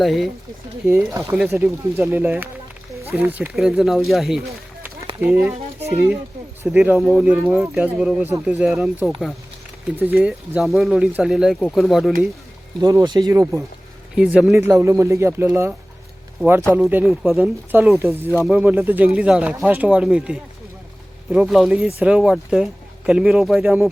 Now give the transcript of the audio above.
आहे. हे अकोल्यासाठी बुकिंग चाललेलं आहे. श्री शेतकऱ्यांचं नाव जे आहे ते श्री सुधीर रामभाऊ निर्मळ, त्याचबरोबर संतोष जयराम चौका यांचं जे जांभळ लोडिंग चाललेलं आहे. कोकण भाडोली, 2 वर्षाची रोपं ही जमिनीत लावलं म्हटलं की आपल्याला वाढ चालू होते आणि उत्पादन चालू होतं. जांभळ म्हटलं तर जंगली झाड आहे, फास्ट वाढ मिळते. रोप लावले की सरळ वाढतं. कलमी रोप आहे, त्यामुळे.